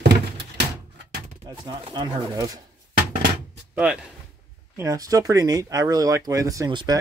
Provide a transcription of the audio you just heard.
That's not unheard of. But, you know, still pretty neat. I really like the way this thing was spec'd.